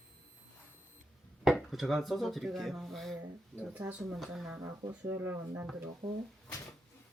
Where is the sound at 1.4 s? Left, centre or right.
Centre.